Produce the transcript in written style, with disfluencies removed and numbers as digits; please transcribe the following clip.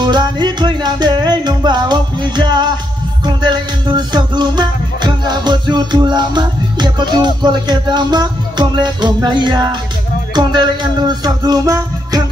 Rani koina de nungba wong pija kondele endur sauduma khanga boju tulama yapatu kolke dama komle komnaya kondele endur sauduma.